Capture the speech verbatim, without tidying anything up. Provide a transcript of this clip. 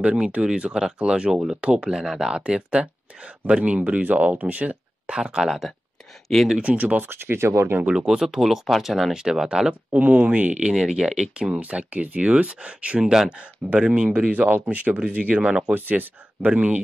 Bir ming to'rt yuz qirq kilojouli to'planadi A T Fda, bir ming bir yuz oltmishi tarqaladi. Endi uchinchi bosqichgacha borgan glyukoza to'liq parchalanish deb atalib, umumiy energiya ikki ming sakkiz yuz, shundan bir ming bir yuz oltmishga bir yuz yigirmani qo'shsangiz bir ming.